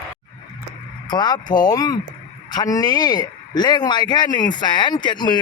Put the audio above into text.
ครับผม คันนี้เลขไมล์แค่170,000